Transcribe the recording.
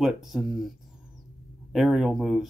Flips and aerial moves.